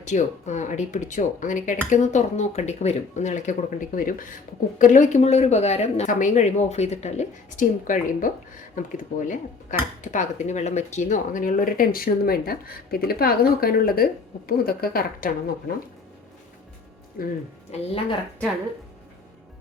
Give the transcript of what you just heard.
പറ്റിയോ അടി പിടിച്ചോ അങ്ങനെയൊക്കെ ഇടയ്ക്കൊന്ന് തുറന്ന് നോക്കേണ്ടിയൊക്കെ വരും, ഒന്ന് ഇളക്കി കൊടുക്കേണ്ടിയൊക്കെ വരും. അപ്പോൾ കുക്കറിൽ വയ്ക്കുമ്പോഴുള്ളൊരു ഉപകാരം, സമയം കഴിയുമ്പോൾ ഓഫ് ചെയ്തിട്ടാൽ സ്റ്റീം കഴിയുമ്പോൾ നമുക്കിതുപോലെ കറക്റ്റ് പാകത്തിന് വെള്ളം വറ്റിയെന്നോ അങ്ങനെയുള്ളൊരു ടെൻഷനൊന്നും വേണ്ട. അപ്പോൾ ഇതിൽ പാകം നോക്കാനുള്ളത് ഉപ്പും ഇതൊക്കെ കറക്റ്റാണോ നോക്കണം. എല്ലാം കറക്റ്റാണ്.